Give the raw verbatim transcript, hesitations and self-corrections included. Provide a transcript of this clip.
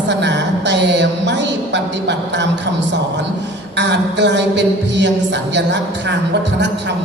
สนาแต่ไม่ปฏิบัติตามคำสอน อาจกลายเป็นเพียงสัญลักษณ์ทางวัฒนธรรม